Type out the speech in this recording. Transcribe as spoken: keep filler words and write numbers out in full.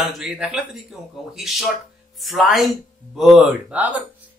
જોઈએ. દાખલા તરીકે હું કહું, "He shot flying bird", બરાબર?